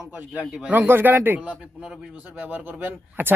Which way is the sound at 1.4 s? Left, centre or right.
Centre.